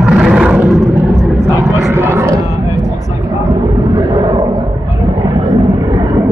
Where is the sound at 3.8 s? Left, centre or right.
Right.